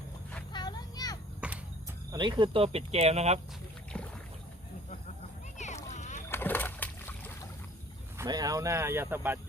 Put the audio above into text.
อันนี้คือตัวปิดเกมนะครับ ไม่เอาหน้าอย่าสะบัด